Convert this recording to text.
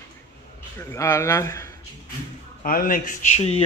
All next 3